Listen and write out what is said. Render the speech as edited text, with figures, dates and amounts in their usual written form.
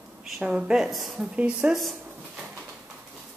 Shower bits and pieces.